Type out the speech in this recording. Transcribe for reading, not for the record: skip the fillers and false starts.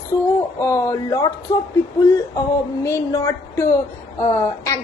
So lots of people may not